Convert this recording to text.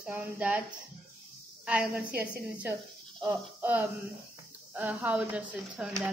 On that, I'm gonna see a signature. How does it turn that?